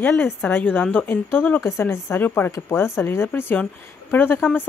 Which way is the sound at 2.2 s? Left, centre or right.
Left.